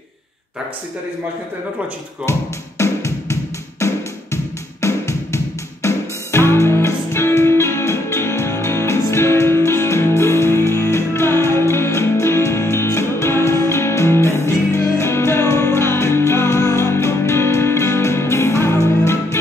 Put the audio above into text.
Tak si tady zmáčknete jedno tlačítko.